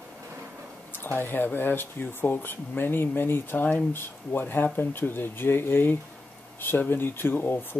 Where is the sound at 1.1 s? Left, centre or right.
Left.